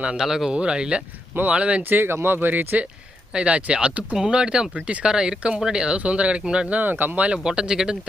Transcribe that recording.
அந்த அளவுக்கு ஊர் அழியல. ரொம்ப மழை பெஞ்சி கம்மா பெருகிச்சு, இதாச்சு. அதுக்கு முன்னாடி தான் பிரிட்டிஷ்காரன் இருக்க முன்னாடி, அதாவது சுதந்திரம் கிடைக்க முன்னாடி தான் கம்மாயில் பொட்டஞ்சு கிட்டஞ்சு.